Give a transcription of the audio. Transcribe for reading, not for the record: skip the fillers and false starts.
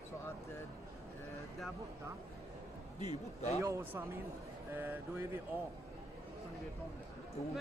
Så att där borta, Det är ju borta. Jag och Samin, då är vi A. Så ni vet om det.